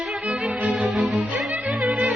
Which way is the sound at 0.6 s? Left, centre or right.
Right.